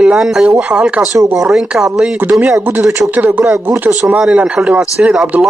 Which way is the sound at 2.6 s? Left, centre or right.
Right.